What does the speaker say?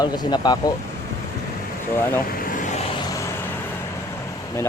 Kasi napako. So ano, may.